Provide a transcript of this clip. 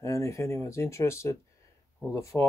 And if anyone's interested, all the